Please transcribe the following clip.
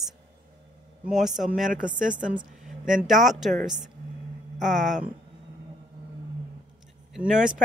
More so medical systems than doctors, nurse.